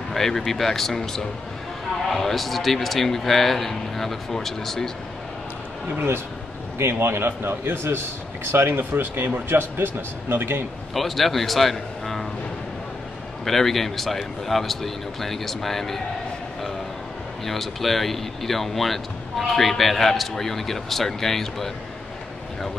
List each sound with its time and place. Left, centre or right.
0.1 s speech: centre
6.8 s a man's voice: right
8.5 s speech: right
11.0 s speech: centre
13.5 s speech: centre
17.5 s speech: centre